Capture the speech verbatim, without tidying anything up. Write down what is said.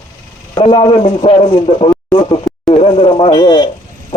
இல்லாத மின்சாரம் இந்த பகுதிக்கு நிரந்தரமாக.